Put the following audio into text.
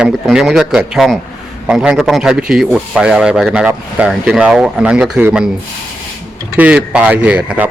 ตรงนี้มันจะเกิดช่อง บางท่านก็ต้องใช้วิธีอุดไปอะไรไปกันนะครับ แต่จริงๆแล้วอันนั้นก็คือมัน ที่ปลายเหตุนะครับ